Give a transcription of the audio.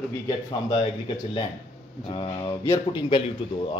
We get from the agricultural land. We are putting value to those.